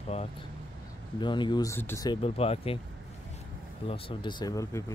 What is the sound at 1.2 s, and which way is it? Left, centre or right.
Speech, centre.